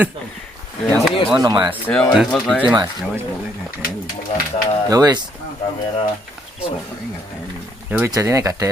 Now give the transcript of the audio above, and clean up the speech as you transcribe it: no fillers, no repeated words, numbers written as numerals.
Yang ngono, Mas. Ya wis. Iki, Mas. Ya wis, pokoke ngadeli. Ya wis. Kamera. Pokoke ngadeli. Ya wis, jadine gak.